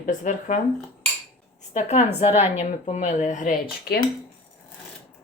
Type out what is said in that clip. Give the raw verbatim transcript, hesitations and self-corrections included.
Без верха. Стакан зарані ми помили гречки.